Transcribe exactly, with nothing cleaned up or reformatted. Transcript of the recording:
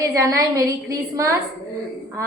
জানাই merry Christmas.